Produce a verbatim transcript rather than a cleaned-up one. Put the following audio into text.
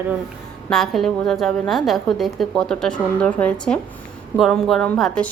না খেলে বোঝা যাবে না। দেখো দেখতে কতটা সুন্দর হয়েছে। গরম গরম ভাতের।